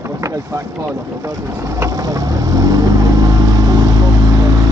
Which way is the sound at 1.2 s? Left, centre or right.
Right.